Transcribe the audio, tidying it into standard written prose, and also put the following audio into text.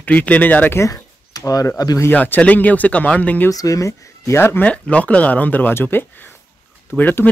Treat लेने जा रखे हैं और अभी भैया चलेंगे, उसे कमांड देंगे उस वे में, यार मैं लॉक लगा रहा हूँ दरवाजों पे, तो बेटा तू।